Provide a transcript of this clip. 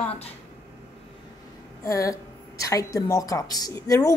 Can't take the mock-ups. They're all